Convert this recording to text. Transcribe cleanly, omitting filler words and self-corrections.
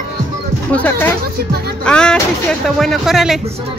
Pues acá. Ah, sí, es cierto. Bueno, córrele.